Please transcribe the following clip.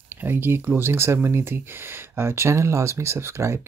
ये closing ceremony थी। Channel लाजमी सब्सक्राइब।